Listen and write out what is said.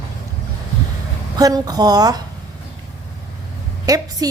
เพิ่นขอ FC